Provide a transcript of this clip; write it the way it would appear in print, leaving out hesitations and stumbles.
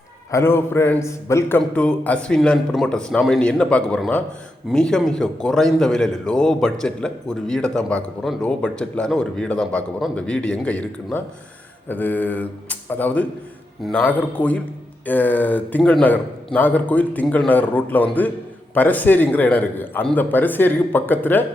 Hello friends, welcome to Ashwin land promoters. நாம் இன்னும் என்ன பார்க்க போகிறோம்னா, மிக மிக குறைந்த விலையில் லோ பட்ஜெட்டில் ஒரு வீடை தான் பார்க்க போகிறோம். லோ பட்ஜெட்டிலான ஒரு வீடை தான் பார்க்க போகிறோம். அந்த வீடு எங்கே இருக்குன்னா, அது அதாவது நாகர்கோயில் திங்கள் நகர், நாகர்கோயில் திங்கள் நகர் ரோட்டில் வந்து பரசேரிங்கிற இடம் இருக்குது. அந்த பரசேரிக்கு பக்கத்தில்.